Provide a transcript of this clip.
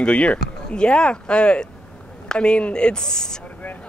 Year. Yeah, I mean, it's.